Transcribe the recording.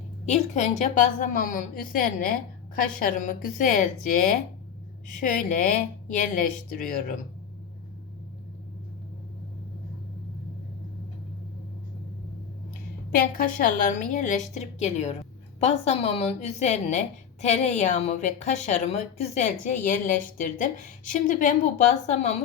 İlk önce bazlamamın üzerine kaşarımı güzelce şöyle yerleştiriyorum. Ben kaşarlarımı yerleştirip geliyorum. Bazlamamın üzerine tereyağımı ve kaşarımı güzelce yerleştirdim. Şimdi ben bu bazlamamı